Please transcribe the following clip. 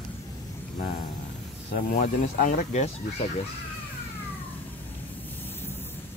Nah, semua jenis anggrek guys bisa guys.